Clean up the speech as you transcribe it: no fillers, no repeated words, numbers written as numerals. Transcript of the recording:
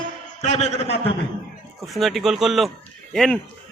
টাইব্রেকারের মাধ্যমে। খুব সুন্দর একটি গোল করলো এন।